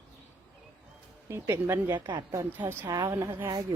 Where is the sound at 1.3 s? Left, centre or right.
Right.